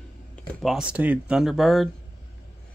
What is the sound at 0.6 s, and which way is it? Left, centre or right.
Speech, centre.